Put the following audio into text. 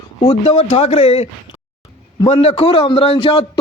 उद्धव ठाकरे बंडखोर आमदारांच्या.